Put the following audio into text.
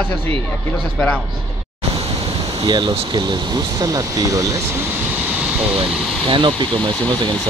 Gracias y aquí los esperamos. Y a los que les gusta la tirolesa o el canopy, como decimos en El